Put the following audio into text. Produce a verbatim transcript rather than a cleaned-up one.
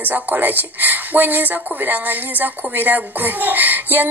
Kukola ki? Gwe nyinza kubira nga nyinza kubira ggwe.